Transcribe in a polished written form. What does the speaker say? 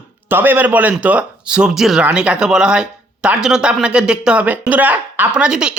তবে এবার বলেন তো, সবজির রানী কাকে বলা হয়? তার জন্য তো আপনাকে দেখতে হবে। বন্ধুরা, আপনারা যদি